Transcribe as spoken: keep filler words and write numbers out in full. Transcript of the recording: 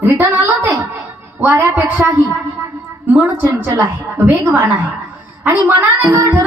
Return आलं ते. वाऱ्यापेक्षाही मन चंचल आहे, वेगवान आहे आणि मनाने जर ठरवलं.